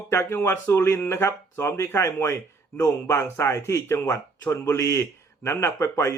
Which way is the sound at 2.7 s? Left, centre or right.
Left.